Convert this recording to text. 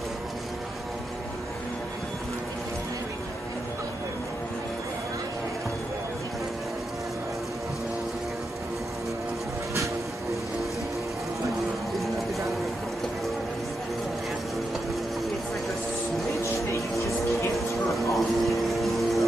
It's like a switch that you just can't turn off.